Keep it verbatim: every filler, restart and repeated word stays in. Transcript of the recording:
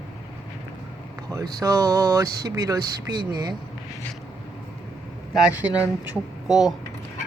벌써 십일월 십이일이네. 날씨는 춥고.